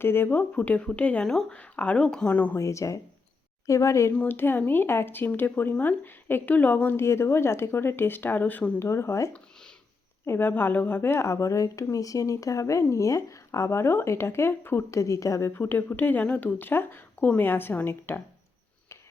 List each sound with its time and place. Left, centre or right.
0.0 s speech: left
2.6 s speech: left
4.3 s speech: left
7.0 s speech: left
8.8 s speech: left